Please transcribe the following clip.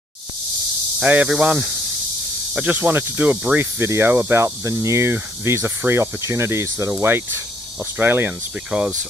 Hey everyone, I just wanted to do a brief video about the new visa-free opportunities that await Australians, because